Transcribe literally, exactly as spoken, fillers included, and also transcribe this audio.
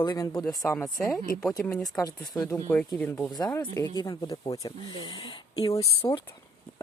Коли він буде саме це, і потім мені скажете свою думку, який він був зараз і який він буде потім. Добре. І ось сорт.